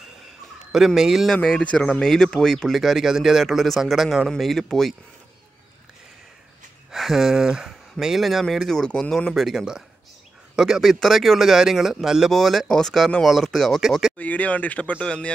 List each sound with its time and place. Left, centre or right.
0.7 s speech: centre
1.3 s speech: centre
2.8 s speech: centre
6.9 s speech: centre
14.1 s speech: left